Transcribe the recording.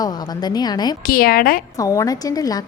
അവൻ തന്നെയാണ്. കിയയുടെ സോണറ്റിന്റെ.